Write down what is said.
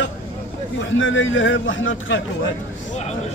وحنا لا اله الا الله، حنا نتقاتلوا. هذا.